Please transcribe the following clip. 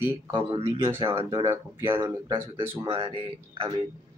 Ti como un niño se abandona confiado en los brazos de su madre. Amén.